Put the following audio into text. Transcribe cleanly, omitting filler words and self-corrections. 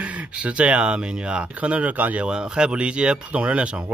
是这样啊，美女啊，可能是刚结婚，还不理解普通人的生活。